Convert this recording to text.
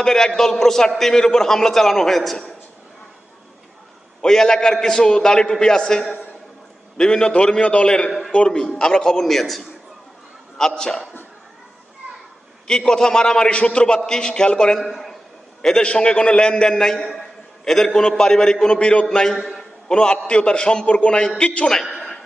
আমাদের একদল প্রচার টিমের উপর হামলা চালানো হয়েছে। ওই এলাকার কিছু দাড়ি টুপি আছে, বিভিন্ন ধর্মীয় দলের কর্মী, আমরা খবর নিয়েছি। আচ্ছা, কি কথা, মারামারি সূত্রপাত কি খেয়াল করেন। এদের সঙ্গে কোনো লেনদেন নাই, এদের কোনো পারিবারিক কোনো বিরোধ নাই, কোনো আত্মীয়তার সম্পর্ক নাই, কিচ্ছু নাই।